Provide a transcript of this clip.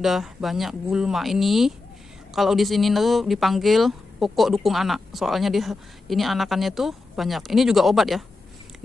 Udah banyak gulma ini. Kalau di sini tuh dipanggil pokok dukung anak. Soalnya dia ini anakannya tuh banyak. Ini juga obat ya.